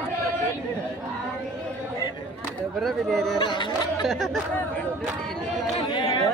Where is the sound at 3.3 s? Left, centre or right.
Left.